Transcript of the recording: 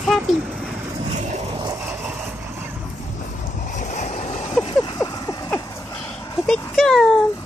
Happy. Here they come.